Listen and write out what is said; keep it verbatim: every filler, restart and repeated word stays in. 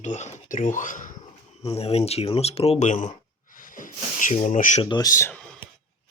До трьох гвинтів. Ну, спробуємо, чи воно що дасть.